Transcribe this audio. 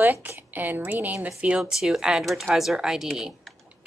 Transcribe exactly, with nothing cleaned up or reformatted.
Click and rename the field to Advertiser I D.